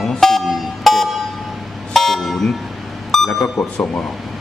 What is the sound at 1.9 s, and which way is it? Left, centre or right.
Vehicle, centre.